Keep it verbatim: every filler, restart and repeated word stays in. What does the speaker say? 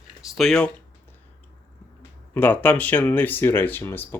Стояв. Да, там ще не всі речі ми спакували.